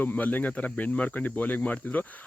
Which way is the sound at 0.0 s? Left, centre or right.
Left.